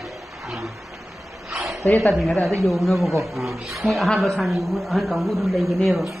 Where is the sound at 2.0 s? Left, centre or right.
Centre.